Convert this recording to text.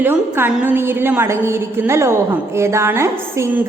കണ്ണുനീരിലും അടങ്ങിയിരിക്കുന്ന ലോഹം ഏതാണ്? സിങ്ക്.